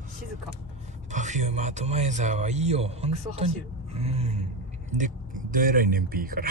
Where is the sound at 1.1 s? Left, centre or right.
Right.